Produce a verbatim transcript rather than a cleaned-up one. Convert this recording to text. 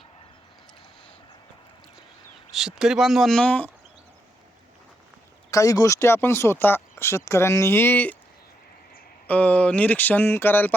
शेतकरी बांधवांनो, काही गोष्टी आपण स्वतः शेतकऱ्यांनीही निरीक्षण करायला.